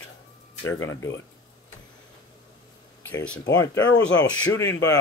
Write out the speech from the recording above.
They're going to do it. Case in point, there was a shooting by